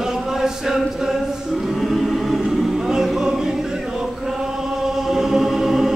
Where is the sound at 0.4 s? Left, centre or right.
Centre.